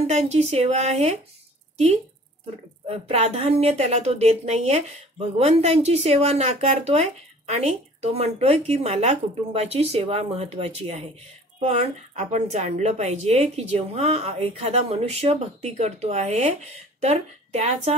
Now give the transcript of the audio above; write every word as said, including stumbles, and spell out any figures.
भगवंतांची सेवा आहे ती प्राधान्य त्याला तो देत नाहीये, भगवंतांची सेवा नाकारतोय आणि तो म्हणतोय की मला कुटुंबाची सेवा महत्वाची आहे. पण आपण जाणलं पाहिजे की जेव्हा एखादा मनुष्य भक्ती करतो आहे तर त्याचा.